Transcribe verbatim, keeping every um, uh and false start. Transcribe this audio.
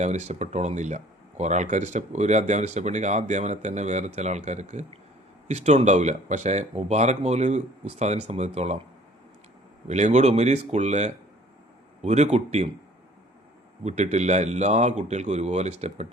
അധ്യാപകനെ ഇഷ്ടപ്പെട്ടോളണമെന്നില്ല. കുറേ ആൾക്കാർ ഇഷ്ട ഒരു അധ്യാപകനെ ഇഷ്ടപ്പെട്ടെങ്കിൽ ആ അധ്യാപകനെ തന്നെ വേറെ ചില ആൾക്കാർക്ക് ഇഷ്ടമുണ്ടാവില്ല. പക്ഷേ മുബാറക് മൗലവി ഉസ്താദിനെ സംബന്ധിച്ചിടത്തോളം വെളിയങ്കോട് ഉമരി സ്കൂളിലെ ഒരു കുട്ടിയും വിട്ടിട്ടില്ല. എല്ലാ കുട്ടികൾക്കും ഒരുപോലെ ഇഷ്ടപ്പെട്ട.